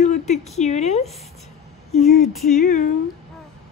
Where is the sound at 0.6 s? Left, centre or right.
Left.